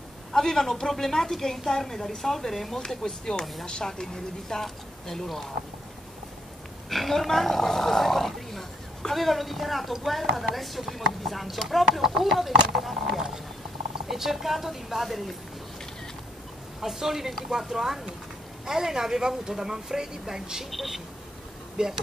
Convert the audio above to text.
Avevano problematiche interne da risolvere e molte questioni lasciate in eredità dai loro avi. I Normanni, quasi 2 secoli prima, avevano dichiarato guerra ad Alessio I di Bisanzio, proprio uno degli antenati di Elena, e cercato di invadere l'Epiro. A soli 24 anni, Elena aveva avuto da Manfredi ben 5 figli. Beatrice,